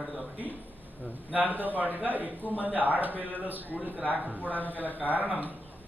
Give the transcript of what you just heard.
ఒకటి. దానితో పాటుగా ఎక్కువ మంది ఆడపిల్లలు స్కూల్కి రాకపోవడానికి గల కారణం.